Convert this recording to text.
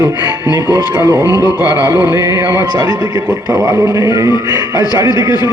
নিকষ কালো অন্ধকার, আলো নেই আমার চারিদিকে, কোথাও আলো নেই, আর চারিদিকে শুধু।